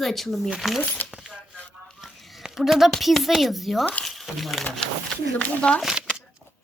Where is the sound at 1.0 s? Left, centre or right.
Left.